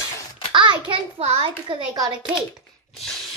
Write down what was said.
I can fly because I got a cape.